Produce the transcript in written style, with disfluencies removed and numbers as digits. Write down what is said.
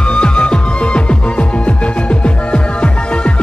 (no speech)